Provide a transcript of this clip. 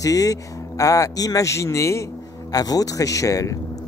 À imaginer à votre échelle.